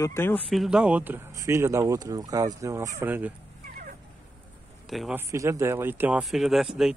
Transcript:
Eu tenho o filho da outra, filha da outra no caso, né? Uma franga. Tem uma filha dela e tem uma filha dessa daí.